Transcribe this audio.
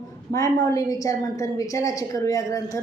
मायमाऊली विचार मंथन, विचाराचे करूया ग्रंथन.